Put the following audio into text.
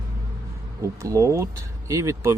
Upload і відповідно.